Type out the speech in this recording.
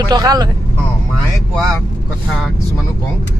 টকা লয়। অঁ, মায়ে কোৱা কথা কিছুমানো কওঁ।